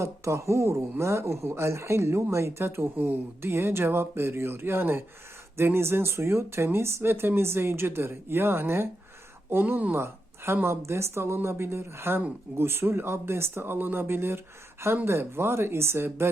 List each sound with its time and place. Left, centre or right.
0.0 s speech: right
10.0 s speech: right